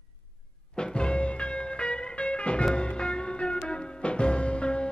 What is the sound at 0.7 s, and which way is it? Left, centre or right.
Music, left.